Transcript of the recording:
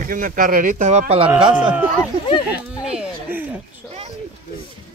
Una carrerita se va para la casa. Miren, qué chulo.